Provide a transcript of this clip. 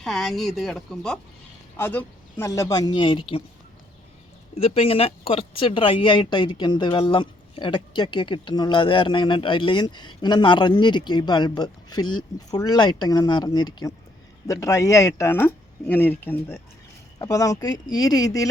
Hang ചെയ്ത് കിടക്കുമ്പോൾ അതും നല്ല ഭംഗിയായിരിക്കും. ഇതിപ്പോൾ ഇങ്ങനെ കുറച്ച് ഡ്രൈ ആയിട്ടായിരിക്കുന്നത്, വെള്ളം ഇടയ്ക്കൊക്കെ കിട്ടണുള്ളൂ. അത് കാരണം ഇങ്ങനെ അല്ലെങ്കിൽ ഇങ്ങനെ നിറഞ്ഞിരിക്കും ഈ ബൾബ് ഫുള്ളായിട്ട് ഇങ്ങനെ നിറഞ്ഞിരിക്കും. ഇത് ഡ്രൈ ആയിട്ടാണ് ഇങ്ങനെ ഇരിക്കുന്നത്. അപ്പോൾ നമുക്ക് ഈ രീതിയിൽ.